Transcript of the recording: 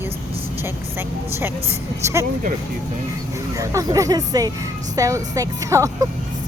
Use check, check, check, check. We only got a few things. We didn't like I'm gonna say sell sex house.